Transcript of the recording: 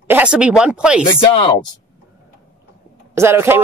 It has to be one place. McDonald's. Is that okay?